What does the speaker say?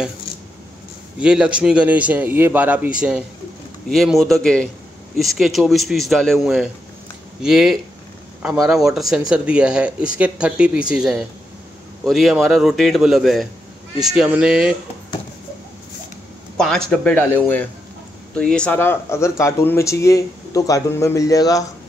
ये लक्ष्मी गणेश हैं, ये 12 पीस हैं। ये मोदक है, इसके 24 पीस डाले हुए हैं। ये हमारा वाटर सेंसर दिया है, इसके 30 पीसेज हैं। और ये हमारा रोटेट बल्ब है, इसके हमने 5 डब्बे डाले हुए हैं। तो ये सारा अगर कार्टून में चाहिए तो कार्टून में मिल जाएगा।